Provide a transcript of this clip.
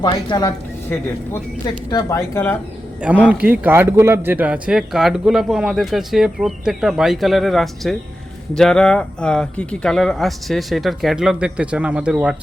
By colour শেডের প্রত্যেকটা by colour. এমনকি কাঠগোলাপ যেটা আছে, কাঠগোলাপও আমাদের কাছে প্রত্যেকটা বাই কালারের আসছে। যারা কি কি কালার আসছে সেটার ক্যাটালগ দেখতে চান, আমাদের।